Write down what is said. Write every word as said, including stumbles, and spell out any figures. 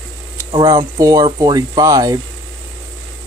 Around four forty-five.